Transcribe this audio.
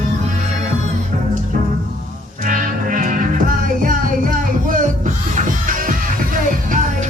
I, I, I, work. Say I.